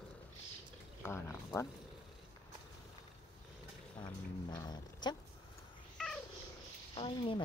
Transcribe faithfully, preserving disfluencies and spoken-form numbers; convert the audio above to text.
ゴロゴロ。まんまるちゃん。かわいいね。